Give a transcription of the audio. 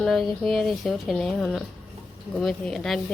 ওই যে শুয়ে রয়েছে, ওঠে নেই এখনো, ঘুমে থেকে ডাক।